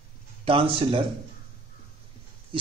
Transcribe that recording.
Tonsillar.